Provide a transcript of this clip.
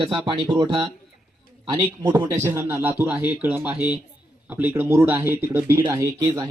त्याचा पाणी पुरवठा अनेक मोठमोठ्या शहरांना, लातूर आहे, कळंब आहे, आपल्या इकडं मुरुड आहे, तिकडं बीड आहे, केज आहे.